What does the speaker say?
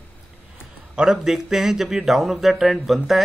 और अब देखते हैं जब ये down of the trend बनता है।